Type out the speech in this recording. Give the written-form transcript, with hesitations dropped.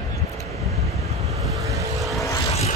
(no speech)